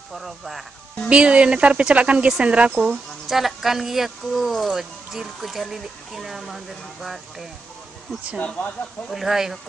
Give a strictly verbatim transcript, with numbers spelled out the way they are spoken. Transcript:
ᱯᱚᱨᱚᱵᱟ᱾ ᱵᱤᱨ ᱱᱮᱛᱟᱨ ᱯᱮ ᱪᱟᱞᱟᱜ ᱠᱟᱱ ᱜᱮ ᱥᱮᱸᱫᱽᱨᱟ ᱠᱚ? ᱪᱟᱞᱟᱜ ᱠᱟᱱ ᱜᱮᱭᱟ ᱠᱚ, ᱡᱤᱞ ᱠᱚ ᱡᱷᱟᱹᱞᱤ ᱞᱮᱫ ᱠᱤᱱᱟ ᱢᱟᱦᱫᱮᱨ ᱵᱟᱨ ᱴᱷᱮᱱ᱾ ᱟᱪᱪᱷᱟ᱾ ᱠᱩᱞᱦᱟᱹᱭ ᱦᱚᱸᱠᱚ।